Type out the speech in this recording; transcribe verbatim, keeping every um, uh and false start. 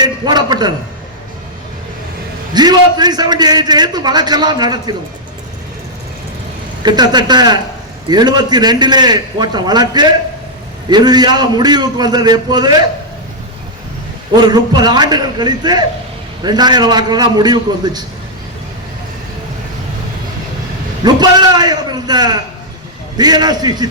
போடப்பட்டது. GO three seventy eight எதிர்த்து வழக்கெல்லாம் நடத்தினோம். கிட்டத்தட்ட எழுபத்தி ரெண்டிலே போட்ட வழக்கு இறுதியாக முடிவுக்கு வந்தது எப்போது? ஒரு முப்பது ஆண்டுகள் கழித்து ரெண்டாயிரம் வாக்குல தான் முடிவுக்கு வந்துச்சு. முப்பதாயிரம் இருந்த டிஎன்எஸ்டிசி.